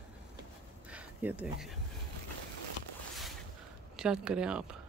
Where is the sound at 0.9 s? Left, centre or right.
Centre.